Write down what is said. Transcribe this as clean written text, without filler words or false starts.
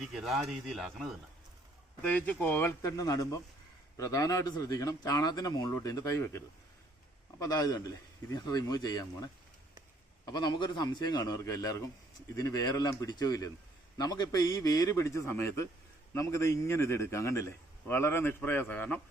ആ രീതിയിലാക്കണത് തന്നെ. പ്രത്യേകിച്ച് കോവൽത്തണ്ട് നടുമ്പം പ്രധാനമായിട്ട് ശ്രദ്ധിക്കണം, ചാണകത്തിന്റെ മുകളിലോട്ട് ഇതിന്റെ തൈ വെക്കരുത്. അപ്പോൾ അതായത് കണ്ടില്ലേ, ഇത് ഞാൻ റിമൂവ് ചെയ്യാൻ പോണേ. അപ്പോൾ നമുക്കൊരു സംശയം കാണും അവർക്ക് എല്ലാവർക്കും, ഇതിന് വേരെല്ലാം പിടിച്ചോ ഇല്ലെന്ന്. നമുക്കിപ്പോൾ ഈ വേര് പിടിച്ച സമയത്ത് നമുക്കിത് ഇങ്ങനെ ഇതെടുക്കാം. കണ്ടില്ലേ, വളരെ നിഷ്പ്രയാസം. കാരണം